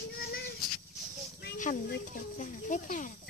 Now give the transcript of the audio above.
Hăm đi khe pra, khe pra.